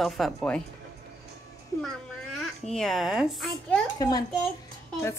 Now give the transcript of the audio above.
Up, boy. Mama. Yes. I don't Come on. Let's